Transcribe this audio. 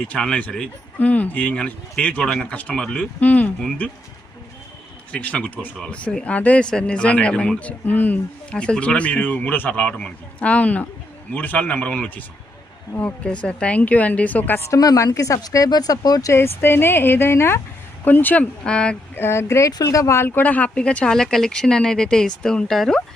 ఈ ఛానల్ అయినా సరే తీయగానే పేరు చూడంగానే కస్టమర్లు ముందు శ్రీకృష్ణ గుర్తుకొస్తారు వాళ్ళకి. అదే సార్, నిజంగా item. మంచి అసలు ఇప్పుడు కూడా మీరు మూడోసారి రావటం మనకి. అవును. మూడు సార్లు నెంబర్ 1 వచ్చేసాం. Okay sir, thank you అండి. సో కస్టమర్ మనకి సబ్స్క్రైబర్ సపోర్ట్ చేస్తేనే ఏదైనా కొంచెం గ్రేట్ఫుల్గా వాళ్ళు కూడా హ్యాపీగా చాలా కలెక్షన్ అనేది అయితే ఇస్తూ ఉంటారు.